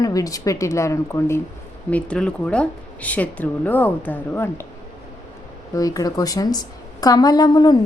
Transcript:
విడిచిపెట్టిల్లారనుకోండి, మిత్రులు కూడా శత్రువులు అవుతారు అంట. సో ఇక్కడ క్వశ్చన్స్, కమలములు.